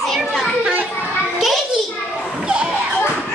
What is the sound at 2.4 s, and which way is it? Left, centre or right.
Children playing, centre.